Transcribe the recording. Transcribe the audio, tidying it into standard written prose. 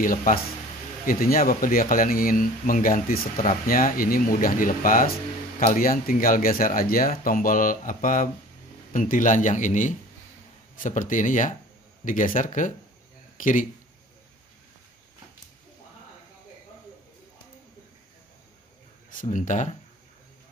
Dilepas. Intinya apabila kalian ingin mengganti strapnya, ini mudah dilepas. Kalian tinggal geser aja tombol pentilan yang ini seperti ini ya, digeser ke kiri. Sebentar.